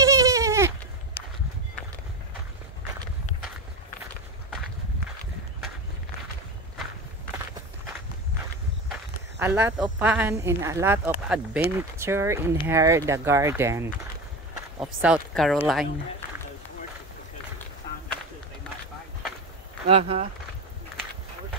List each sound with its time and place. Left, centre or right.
0.0 s goat: centre
9.4 s speech: centre
19.9 s speech: right